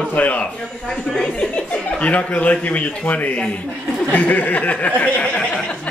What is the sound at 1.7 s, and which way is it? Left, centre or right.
A man's voice, left.